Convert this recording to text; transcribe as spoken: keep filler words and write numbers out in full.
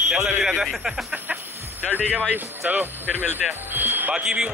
जैसा भी रहता है। चल ठीक है भाई, चलो फिर मिलते हैं। बाकी भी।